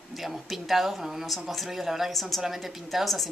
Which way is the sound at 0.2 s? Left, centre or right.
Centre.